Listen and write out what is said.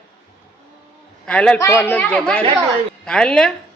હાલ હાલ, ફોન નથી જોતો, હાલ. હાલ ને.